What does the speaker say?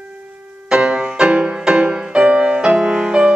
(no speech)